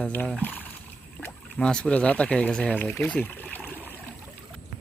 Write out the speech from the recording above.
যা মাছ পুরো জাতা খেয়ে গেছে, হ্যাঁ যায় কইছি।